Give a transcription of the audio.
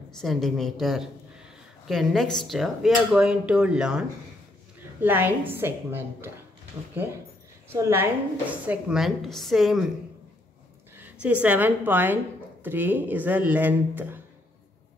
Centimeter. Okay, next we are going to learn line segment. Okay, so line segment same. See, 7.3 is a length.